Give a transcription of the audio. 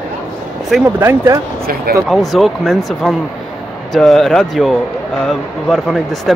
Zeg maar bedankt, hè. Zeg dat. Als ook mensen van de radio, waarvan ik de stem.